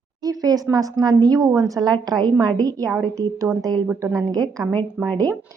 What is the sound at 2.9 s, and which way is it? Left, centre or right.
Speech, right.